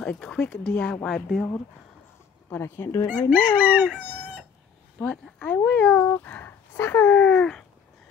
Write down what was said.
A quick DIY build, but I can't do it right now. But I will. Sucker!